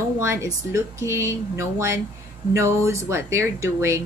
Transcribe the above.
No one is looking, no one knows what they're doing.